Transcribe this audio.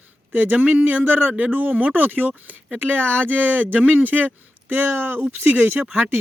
તે જમીનની અંદર ડેડુઓ મોટો થયો એટલે આ જે જમીન છે તે ઉપસી ગઈ છે, ફાટી.